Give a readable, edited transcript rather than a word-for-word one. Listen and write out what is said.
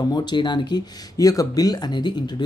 Promote చేయడానికి ఈ యొక్క బిల్ అనేది ఇంట్రడ్యూస్.